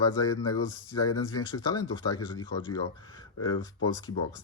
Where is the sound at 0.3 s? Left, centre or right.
Centre.